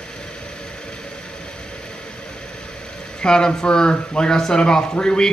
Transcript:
Had them for, like I said, about 3 weeks.